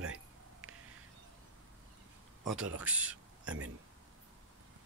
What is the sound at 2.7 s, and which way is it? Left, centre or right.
Speech, centre.